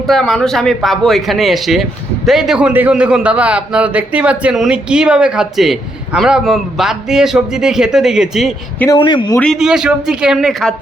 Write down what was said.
মানুষ আমি পাবো এখানে এসে। তো এই দেখুন দেখুন দেখুন দাদা, আপনারা দেখতেই পাচ্ছেন উনি কীভাবে খাচ্ছে। আমরা ভাত দিয়ে সবজি দিয়ে খেতে দেখেছি, কিন্তু উনি মুড়ি দিয়ে সবজি কেমনে খাচ্ছে।